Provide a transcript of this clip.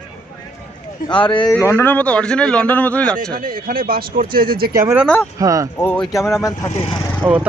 আর এই লন্ডনের মতো, অরিজিনাল লন্ডনের মতোই লাগছে। এখানে বাস করছে এই যে ক্যামেরা না, হ্যাঁ, ও ওই ক্যামেরাম্যান থাকে এখানে। ও।